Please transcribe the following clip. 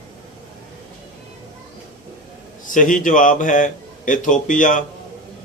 सही जवाब है इथोपिया।